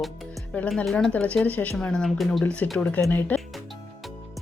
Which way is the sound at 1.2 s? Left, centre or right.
Centre.